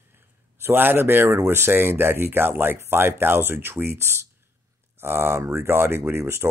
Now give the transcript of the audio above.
So Adam Aron was saying that he got like 5,000 tweets regarding what he was talking.